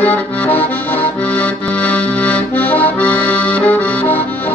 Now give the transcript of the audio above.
(no speech)